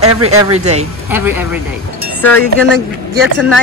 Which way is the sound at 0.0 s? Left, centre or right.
Right.